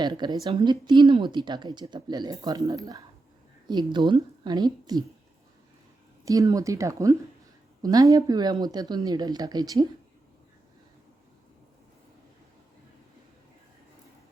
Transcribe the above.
तयार करायचा. म्हणजे 3 मोती टाकायचे आहेत आपल्याला या कॉर्नरला, 1, 2 आणि 3. 3 मोती टाकून पुन्हा या पिवळ्या मोत्यातून निडल टाकायची.